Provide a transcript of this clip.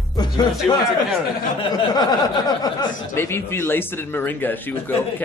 She wants a carrot. Maybe if you laced it in moringa, she would go.